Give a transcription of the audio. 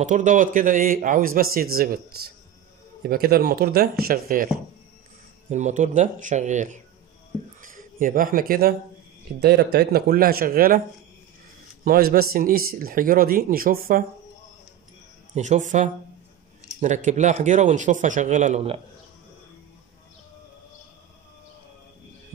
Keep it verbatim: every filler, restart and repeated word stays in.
الموتور دوت كده إيه عاوز بس يتظبط. يبقى كده الموتور ده شغال، الموتور ده شغال. يبقى إحنا كده الدايرة بتاعتنا كلها شغالة. ناقص بس نقيس الحجرة دي، نشوفها نشوفها نركب لها حجرة ونشوفها شغالة لو لا.